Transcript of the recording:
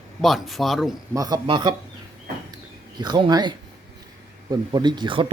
บ้านฟ้ารุ่ง มาครับ มาครับ กิ๋นข้าวงาย เปิ้นปอดีกิ๋นข้าว